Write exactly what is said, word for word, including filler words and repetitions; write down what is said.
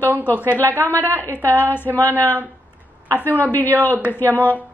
Coger la cámara. Esta semana, hace unos vídeos decíamos